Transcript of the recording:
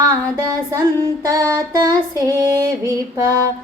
ಸಂತತ ಸೇವಿಪ.